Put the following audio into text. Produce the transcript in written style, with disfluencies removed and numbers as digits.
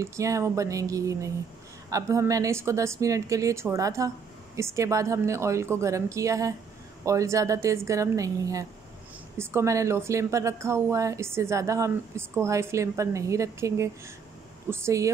फुल्कियाँ हैं वो बनेंगी ही नहीं। अब मैंने इसको 10 मिनट के लिए छोड़ा था। इसके बाद हमने ऑयल को गर्म किया है। ऑयल ज़्यादा तेज़ गर्म नहीं है। इसको मैंने लो फ्लेम पर रखा हुआ है। इससे ज़्यादा हम इसको हाई फ्लेम पर नहीं रखेंगे। उससे ये।